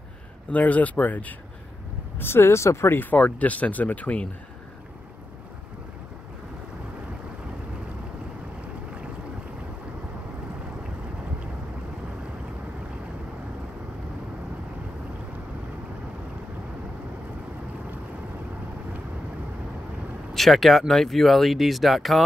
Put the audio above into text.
And there's this bridge. So this is a pretty far distance in between. Check out nightviewleds.com.